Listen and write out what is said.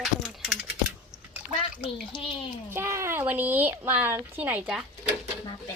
ก็จะมาทำ บะหมี่แห้ง จ้าวันนี้มาที่ไหนจ๊ะ มาแปะ